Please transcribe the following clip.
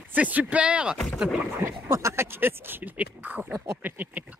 C'est super. Qu'est-ce qu'il est con, lui.